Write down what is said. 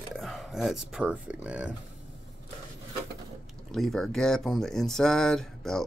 Yeah, that's perfect, man. Leave our gap on the inside, about